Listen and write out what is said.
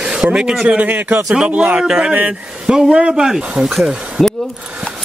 We're making sure the handcuffs are double locked, all right, man? Don't worry about it. Okay. Nigga.